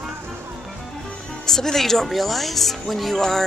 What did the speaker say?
Something that you don't realize when you are